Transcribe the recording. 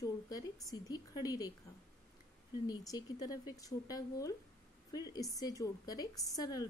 जोड़कर एक सीधी खड़ी रेखा, फिर नीचे की तरफ एक छोटा गोल, फिर इससे जोड़कर एक सरल।